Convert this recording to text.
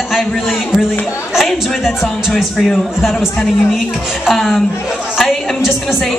I really, really, I enjoyed that song choice for you. I thought it was kind of unique. I am just going to say